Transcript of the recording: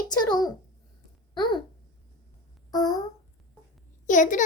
초롱. 응. 어. 얘들아.